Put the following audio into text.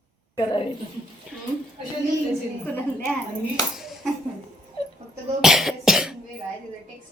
करावे. फक्त दोन वेगळा आहे तिथं. टेक्स्ट.